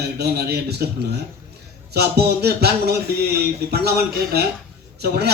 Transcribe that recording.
கிட்ட தான் நிறைய டிஸ்கஸ் பண்ணுவேன். ஸோ அப்போது வந்து பிளான் பண்ணுவோம், இப்படி இப்படி பண்ணலாமான்னு கேட்டேன். ஸோ உடனே.